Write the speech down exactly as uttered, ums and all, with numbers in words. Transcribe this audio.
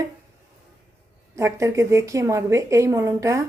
ডাক্তারকে দেখিয়ে মাখবে। এই মলমটা।